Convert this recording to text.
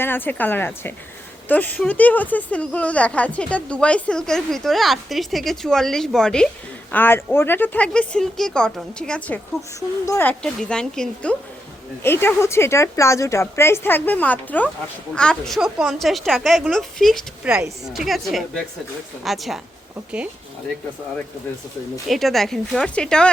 আছে, কালার আছে। তো শুরুতেই হচ্ছে সিল্কগুলো দেখাচ্ছে। এটা দুবাই সিল্কের ভিতরে 38 থেকে 44 বডি, আর ওড়নাটা থাকবে সিল্কি কটন, ঠিক আছে? খুব সুন্দর একটা ডিজাইন কিন্তু। এইটা হচ্ছে এটার প্লাজোটা, প্রাইস থাকবে মাত্র 850 টাকা। এগুলো ফিক্সড প্রাইস, ঠিক আছে? Back side, back side. আচ্ছা, ওকে। আর একটা ড্রেস আছে নতুন। এটা দেখেন ভিউয়ার্স, এটাও।